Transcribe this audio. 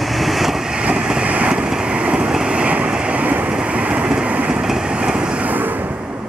(no speech)